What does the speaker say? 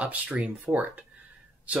upstream for it. So